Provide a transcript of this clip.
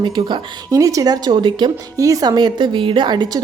ശ്രമിക്കുക. ഇനി ചിലർ ചോദിക്കും, ഈ സമയത്ത് വീട് അടിച്ചു